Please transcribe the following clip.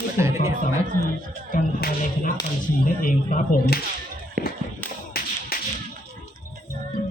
ให้เกิดความสามัคคีกันภายในคณะบัญชีนั่นเองครับผม